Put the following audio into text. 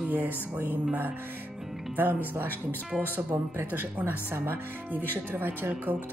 Svojím veľmi zvláštnym spôsobom, pretože ona sama je vyšetrovateľkou,